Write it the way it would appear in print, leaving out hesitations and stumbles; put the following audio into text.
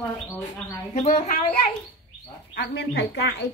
រួចអស់ហើយ ធ្វើហើយអីអត់មានត្រូវការអី។